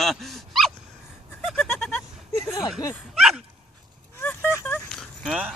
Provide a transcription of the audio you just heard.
They're like, Huh?